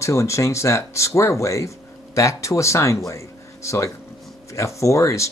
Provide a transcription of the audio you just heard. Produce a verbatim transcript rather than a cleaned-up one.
To and change that square wave back to a sine wave. So F four is